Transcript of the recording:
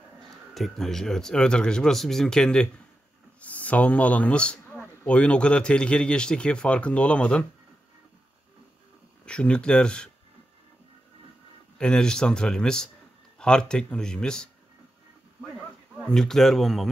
Teknoloji, evet. Evet arkadaşlar, burası bizim kendi savunma alanımız. Oyun o kadar tehlikeli geçti ki farkında olamadan. Şu nükleer enerji santralimiz, harp teknolojimiz, nükleer bombamız.